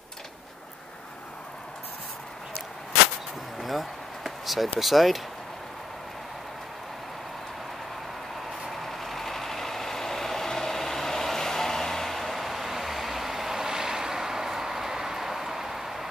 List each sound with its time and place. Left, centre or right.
3.6 s speech: centre
8.7 s vehicle: centre